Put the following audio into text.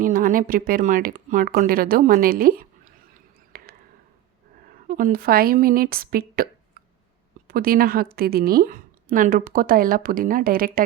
ನಾನೇ ಪ್ರಿಪೇರ್ ಮಾಡ್ಕೊಂಡಿರೋದು ಮನೇಲಿ. ಒಂದು 5 ಮಿನಿಟ್ಸ್ ಬಿಟ್ಟು ಪುದೀನ ಹಾಕ್ತಿದ್ದೀನಿ. ನಾನು ರುಬ್ಕೋತಾ ಇಲ್ಲ ಪುದೀನ, ಡೈರೆಕ್ಟಾಗಿ.